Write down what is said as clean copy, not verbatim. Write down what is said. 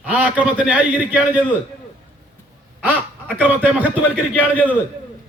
ആ അക്രമത്തെ ന്യായീകരിക്കുകയാണ് ചെയ്തത്. ആ അക്രമത്തെ മഹത്വവൽക്കരിക്കുകയാണ് ചെയ്തത്.